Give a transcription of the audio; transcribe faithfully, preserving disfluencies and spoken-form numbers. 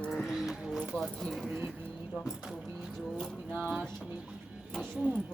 মুম্ভ বধে দেবী রক্তবীজ বিনাশিনী নিশুম্ভ।